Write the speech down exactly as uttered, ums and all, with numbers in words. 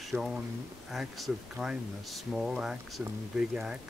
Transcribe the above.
Shown acts of kindness, small acts and big acts.